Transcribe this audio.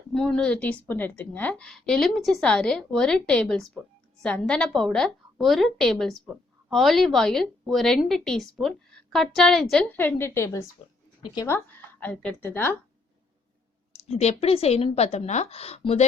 3 teaspoon எடுத்துக்கங்க. எலுமிச்சை சாறு 1 டேபிள் ஸ்பூன், சந்தன powder 1 table spoon, olive oil 2 teaspoon, கற்றாழை gel 2 table spoon. ஓகேவா? அதுக்கு அடுத்ததா இது எப்படி செய்யணும்னு பார்த்தோம்னா, முதல்